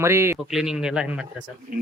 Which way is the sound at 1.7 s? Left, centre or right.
Right.